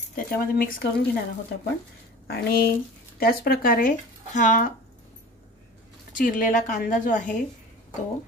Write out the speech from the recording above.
त्याच्यामध्ये मिक्स करून घेणार आहोत आपण. आणि त्याचप्रकारे हा चिरलेला कांदा जो आहे तो.